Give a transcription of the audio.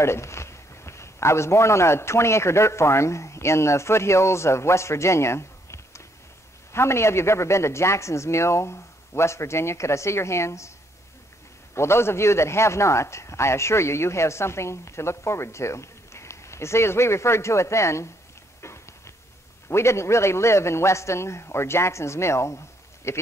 Started. I was born on a 20-acre dirt farm in the foothills of West Virginia. How many of you have ever been to Jackson's Mill, West Virginia? Could I see your hands? Well, those of you that have not, I assure you, you have something to look forward to. You see, as we referred to it then, we didn't really live in Weston or Jackson's Mill. If you